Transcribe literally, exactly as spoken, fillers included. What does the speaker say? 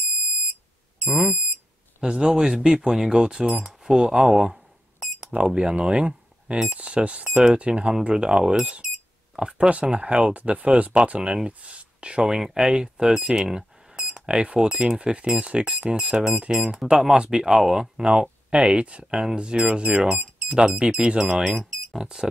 Hmm? Does it always beep when you go to full hour? That'll be annoying. It says thirteen hundred hours. I've pressed and held the first button and it's showing A thirteen, A fourteen, fifteen, sixteen, seventeen. That must be hour. Now eight and zero zero. That beep is annoying. Let's set